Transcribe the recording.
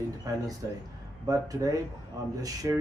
Independence Day. But today I'm just sharing.